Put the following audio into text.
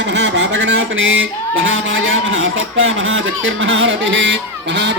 మహాపాతకనాశిని Mahamaya మహాసత్వ మహాశక్తిర్మహారతి. Maha.